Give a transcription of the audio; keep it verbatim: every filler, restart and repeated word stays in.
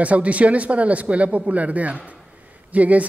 Las audiciones para la Escuela Popular de Arte. Llegué.